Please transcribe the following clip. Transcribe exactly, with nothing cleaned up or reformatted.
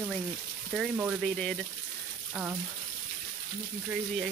Feeling very motivated. Um, I'm looking crazy. I